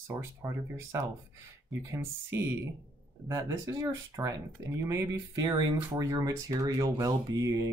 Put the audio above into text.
Source part of yourself, you can see that this is your strength, and you may be fearing for your material well-being.